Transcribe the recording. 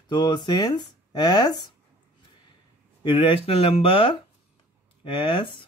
तो since as irrational number, as।